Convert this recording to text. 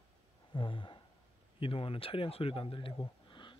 이동하는 차량 소리도 안 들리고.